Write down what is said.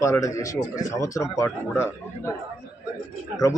పాలన చేసి ఒక సంవత్సరం పాటు కూడా.